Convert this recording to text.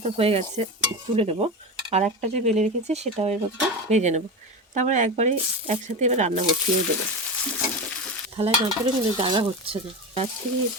তো হয়ে গেছে, তুলে নেবো। আর একটা যে বেলে রেখেছি সেটাও এর মধ্যে ভেজে নেবো। তারপরে একবারে একসাথে এবার রান্না বসিয়েও দেবো। থালায় না তুলে কিন্তু জায়গা হচ্ছে না। রাত্রি।